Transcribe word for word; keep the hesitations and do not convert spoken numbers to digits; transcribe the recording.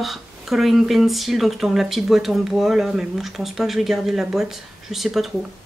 Coloring Pencil, donc dans la petite boîte en bois là, mais bon, je pense pas que je vais garder la boîte, je sais pas trop.